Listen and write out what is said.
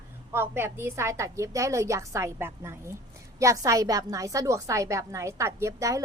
ออกแบบดีไซน์ตัดเย็บได้เลยอยากใส่แบบไหน อยากใส่แบบไหนสะดวกใส่แบบไหนตัดเย็บได้